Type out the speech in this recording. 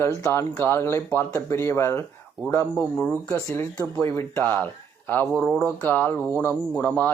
தான் கால்களை பார்த்த பெரியவர் உடம்பு முழுக்க சிலிர்த்து போய்விட்டார். அவரோட கால் ஊனம் குணமாகி.